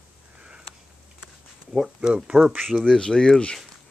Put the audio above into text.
What the purpose of this is,